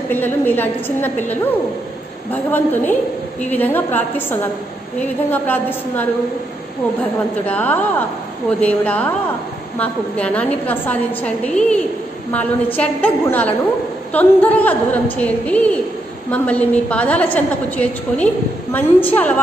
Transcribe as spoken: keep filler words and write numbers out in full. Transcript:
పిల్లలు, మీలాంటి చిన్న పిల్లలు భగవంతుని ఈ విధంగా ప్రార్థిస్తున్నారు. ఏ విధంగా ప్రార్థిస్తున్నారు? ఓ భగవంతుడా, ఓ దేవుడా, మాకు జ్ఞానాన్ని ప్రసాదించండి, మాలోని చెడ్డ గుణాలను తొందరగా దూరం చేయండి, మమ్మల్ని మీ పాదాల చెంతకు చేర్చుకొని మంచి అలవాటు.